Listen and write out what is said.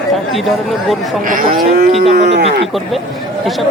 তারা কী ধরনের গরু সংগ্রহ করছে, কী দাম হলে বিক্রি করবে, এসব।